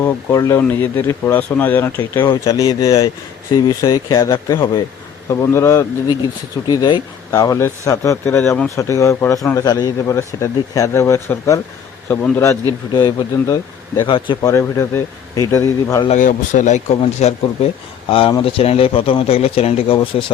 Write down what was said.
করলেও নিজেদের পড়াশোনা যেন ঠিকঠাকভাবে চালিয়ে যেতে যায়, সেই বিষয়ে খেয়াল রাখতে হবে। তো বন্ধুরা, যদি গ্রীষ্মের ছুটি দেয় তাহলে ছাত্রছাত্রীরা যেমন সঠিকভাবে পড়াশোনাটা চালিয়ে যেতে পারে, সেটার দিকে খেয়াল রাখবে সরকার। তো বন্ধুরা, আজকের ভিডিও এই পর্যন্ত। দেখা হচ্ছে পরের ভিডিওতে। ভিডিও যদি ভালো লাগে অবশ্যই like, comment, share করবে। আর আমাদের চ্যানেলে প্রথমে থাকলে চ্যানেলটিকে অবশ্যই।